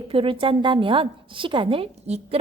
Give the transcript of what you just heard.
계획표를 짠다면 시간을 이끌어.